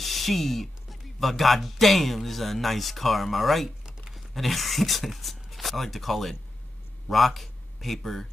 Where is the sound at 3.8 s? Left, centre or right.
Centre.